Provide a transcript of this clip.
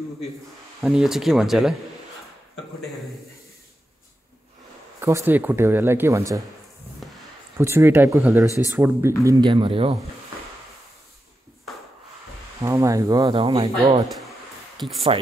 अनि यो चाहिँ के भन्छ यसलाई, कस्तो एक खुट्टे हो यसलाई के भन्छ, फुत्सुके टाइपको खेल्दो रहेछ, स्पोर्ट बिन गेम अरे हो। Oh my god, oh my god, kick fight.